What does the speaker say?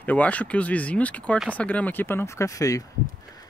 Eu acho que os vizinhos que cortam essa grama aqui pra não ficar feio.